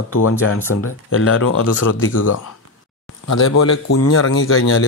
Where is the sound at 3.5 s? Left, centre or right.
Left.